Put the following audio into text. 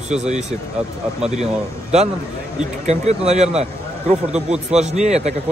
Все зависит от Мадримова. В данном и конкретно, наверное, Кроуфорду будет сложнее, так как